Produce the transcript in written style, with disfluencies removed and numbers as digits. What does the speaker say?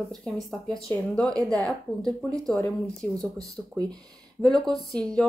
Perché mi sta piacendo ed è appunto il pulitore multiuso questo qui. Ve lo consiglio.